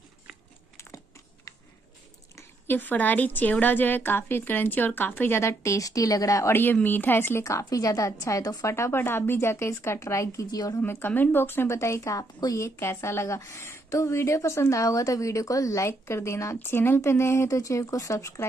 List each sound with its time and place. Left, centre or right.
2.6 s a woman's voice: left
6.5 s a woman's voice: left
7.4 s a woman's voice: left
8.7 s a woman's voice: left
10.8 s a woman's voice: left
12.6 s a woman's voice: left
16.5 s a woman's voice: left